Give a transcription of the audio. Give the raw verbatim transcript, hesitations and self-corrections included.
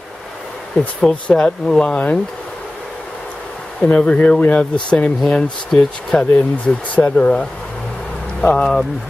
It's full satin lined. And over here we have the same hand stitch, cut-ins, et cetera. Um,